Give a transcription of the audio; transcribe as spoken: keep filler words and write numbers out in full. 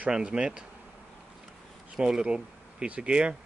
Transmit. Small little piece of gear.